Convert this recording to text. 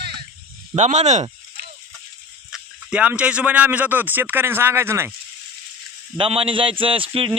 दमान. ते आमच्या हिशोबाने आम्ही जातो, शेतकऱ्यांनी सांगायचं नाही. दमाने जायचं, स्पीडने.